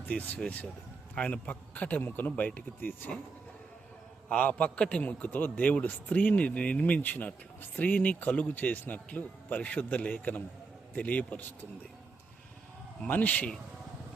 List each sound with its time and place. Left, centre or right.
0.1 s a man's voice: left
4.3 s a man's voice: left
13.0 s a man's voice: left